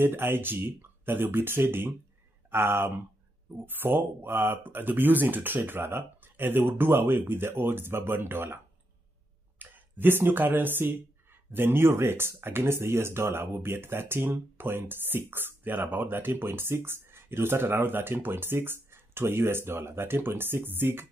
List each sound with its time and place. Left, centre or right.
0.0 s speech: right
9.6 s speech: right